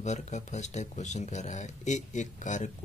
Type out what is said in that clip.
Work का first type question कह रहा है, ए एक कार्य को।